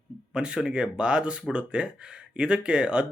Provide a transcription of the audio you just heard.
ಮನುಷ್ಯನಿಗೆ ಬಾಧಿಸ್ಬಿಡುತ್ತೆ. ಇದಕ್ಕೆ.